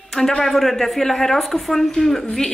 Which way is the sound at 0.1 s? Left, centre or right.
Centre.